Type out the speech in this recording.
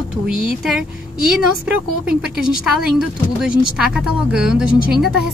Twitter. E não se preocupem, porque a gente tá lendo tudo, a gente tá catalogando, a gente ainda tá